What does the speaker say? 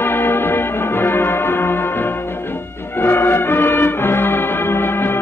(no speech)